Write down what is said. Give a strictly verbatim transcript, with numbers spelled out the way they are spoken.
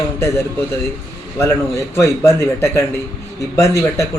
ఉంటే సరిపోతుంది. వాళ్ళను ఎక్కువ ఇబ్బంది పెట్టకండి. ఇబ్బంది పెట్టకుండా.